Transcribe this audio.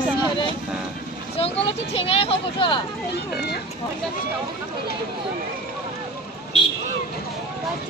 জঙ্গলতে ঠেঙাই হ'ব।